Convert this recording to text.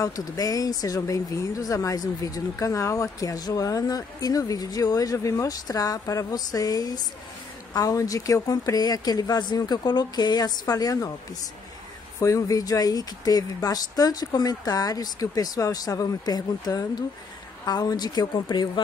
Tudo bem? Sejam bem-vindos a mais um vídeo no canal. Aqui é a Joana e no vídeo de hoje eu vim mostrar para vocês aonde que eu comprei aquele vasinho que eu coloquei as Phalaenopsis. Foi um vídeo aí que teve bastante comentários que o pessoal estava me perguntando aonde que eu comprei o